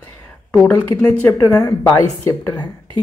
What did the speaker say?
Total कितने chapter हैं? 22 chapter हैं, ठीक।